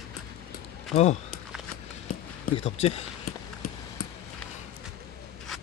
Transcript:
왜 이렇게 덥지?